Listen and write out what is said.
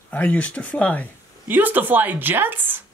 I used to fly. You used to fly jets?